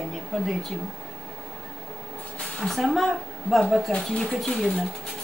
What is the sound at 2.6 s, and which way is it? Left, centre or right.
Speech, centre.